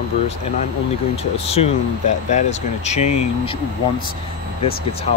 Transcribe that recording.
Numbers, and I'm only going to assume that that is going to change once this gets.